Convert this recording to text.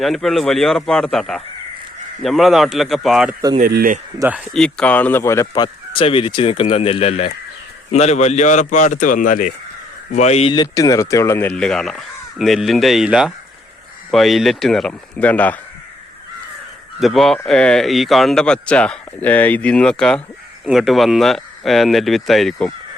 ഞാനിപ്പോൾ ഉള്ളത് വലിയോറപ്പാടത്താട്ടാ. നമ്മളെ നാട്ടിലൊക്കെ പാടത്തെ നെല്ല് ഇതാ ഈ കാണുന്ന പോലെ പച്ച വിരിച്ച് നിൽക്കുന്ന നെല്ലല്ലേ. എന്നാൽ വലിയോറപ്പാടത്ത് വന്നാലേ വൈലറ്റ് നിറത്തിലുള്ള നെല്ല് കാണാം. നെല്ലിന്റെ ഇല വൈലറ്റ് നിറം. ഇതേണ്ട, ഇതിപ്പോൾ ഈ കാണേണ്ട പച്ച ഇതിൽ നിന്നൊക്കെ ഇങ്ങോട്ട് വന്ന നെൽവിത്തായിരിക്കും.